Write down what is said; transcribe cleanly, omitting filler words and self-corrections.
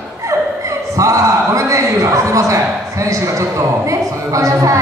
さあ、ごめんね、優雅、すいません。選手がちょっと、そういう感じ。